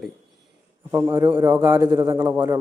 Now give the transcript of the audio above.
അപ്പം ഒരു രോഗാതി ദുരിതങ്ങൾ പോലെയുള്ള.